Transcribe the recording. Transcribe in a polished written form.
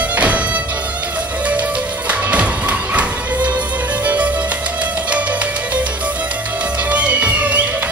(no speech)